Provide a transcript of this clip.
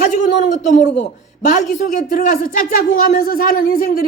가지고 노는 것도 모르고 마귀 속에 들어가서 짝짝꿍하면서 사는 인생들이.